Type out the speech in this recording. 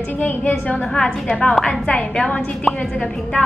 今天影片使用的话，记得帮我按赞，也不要忘记订阅这个频道。